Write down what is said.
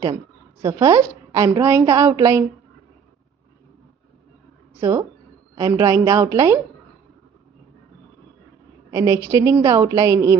So first I am drawing the outline. So I am drawing the outline and extending the outline.